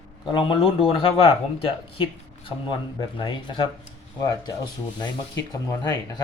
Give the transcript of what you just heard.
ก็ลองมาลุ้นดูนะครับว่าผมจะคิดคำนวณแบบไหนนะครับ ว่าจะเอาสูตรไหนมาคิดคำนวณให้นะครับ